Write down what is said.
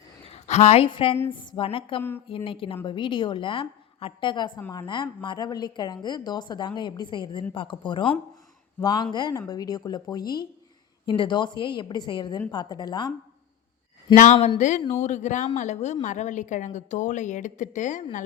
Hi friends, வணக்கம். இன்றைக்கி நம்ம வீடியோவில் அட்டகாசமான மரவள்ளிக்கிழங்கு தோசை தாங்க எப்படி செய்கிறதுன்னு பார்க்க போகிறோம். வாங்க நம்ம வீடியோக்குள்ளே போய் இந்த தோசையை எப்படி செய்கிறதுன்னு பார்த்துடலாம். நான் 100 கிராம் அளவு மரவள்ளிக்கிழங்கு தோலை எடுத்துட்டு